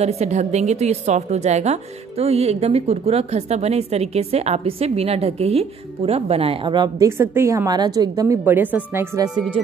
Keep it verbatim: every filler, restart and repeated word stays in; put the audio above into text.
अगर इसे ढक देंगे तो ये सॉफ्ट हो जाएगा। तो ये एकदम ही कुरकुरा खस्ता बने, इस तरीके से आप इसे बिना ढके ही पूरा बनाएं। अब आप देख सकते हैं ये हमारा जो एकदम ही बढ़िया सा स्नैक्स रेसिपी जो।